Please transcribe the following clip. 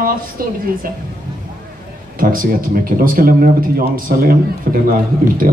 Har stor betydelse. Tack så jättemycket. Då ska jag lämna över till Jan Salén för denna utdelning.